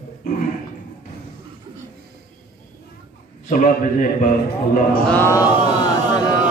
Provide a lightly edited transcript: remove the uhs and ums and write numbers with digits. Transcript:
सलवात भेजें एक बार। अल्लाह।